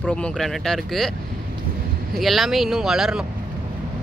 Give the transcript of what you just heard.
ப்ரோமோகிரானட்டாக இருக்குது. எல்லாமே இன்னும் வளரணும்.